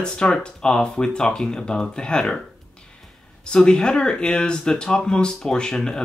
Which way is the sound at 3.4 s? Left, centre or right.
Centre.